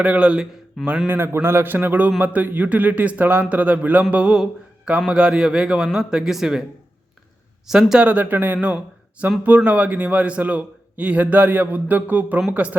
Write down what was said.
ಕಡೆಗಳಲ್ಲಿ ಮಣ್ಣಿನ ಗುಣಲಕ್ಷಣಗಳು ಮತ್ತು ಯುಟಿಲಿಟಿ ಸ್ಥಳಾಂತರದ ವಿಳಂಬವೂ ಕಾಮಗಾರಿಯ ವೇಗವನ್ನು ತಗ್ಗಿಸಿವೆ. ಸಂಚಾರ ದಟ್ಟಣೆಯನ್ನು ಸಂಪೂರ್ಣವಾಗಿ ನಿವಾರಿಸಲು ಈ ಹೆದ್ದಾರಿಯ ಉದ್ದಕ್ಕೂ ಪ್ರಮುಖ.